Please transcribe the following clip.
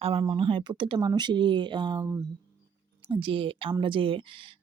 আমার মনে হয় প্রত্যেকটা মানুষেরই যে আমরা যে